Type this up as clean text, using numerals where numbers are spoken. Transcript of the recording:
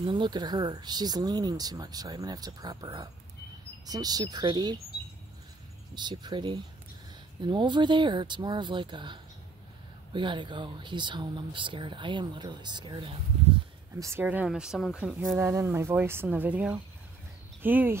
And then look at her. She's leaning too much, so I'm gonna have to prop her up. Isn't she pretty? Isn't she pretty? And over there, it's more of like a, we gotta go. He's home. I'm scared. I am literally scared of him. I'm scared of him. If someone couldn't hear that in my voice in the video, he